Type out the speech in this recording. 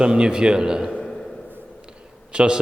Niewiele. Czasem.